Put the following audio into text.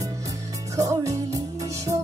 Khorili.